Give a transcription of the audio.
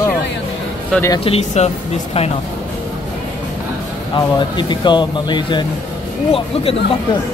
So they actually serve this kind of our typical Malaysian. Wow, look at the butter.